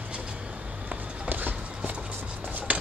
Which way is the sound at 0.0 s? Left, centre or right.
Centre.